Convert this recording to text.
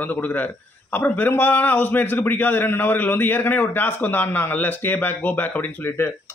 வந்து கொடுக்குறாரு. அப்புறம் பெரும்பாலான ஹவுஸ்மேட்ஸுக்கு பிடிக்காத இரண்டு நபர்கள் வந்து ஏற்கனவே ஒரு டாஸ்க் வந்து ஆடினாங்கல்ல, stay back go back அப்படின்னு சொல்லிட்டு.